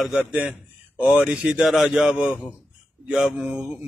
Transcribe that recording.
करते हैं। और इसी तरह जब।